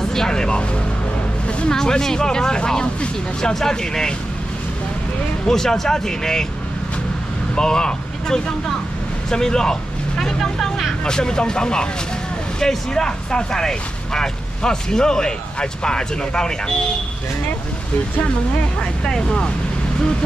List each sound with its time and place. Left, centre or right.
0.0 s speech: centre
1.7 s speech: centre
5.5 s speech: centre
7.5 s speech: centre
19.0 s speech: centre